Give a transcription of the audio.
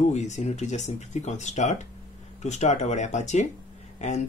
Do is you need to just simply click on start to start our Apache, and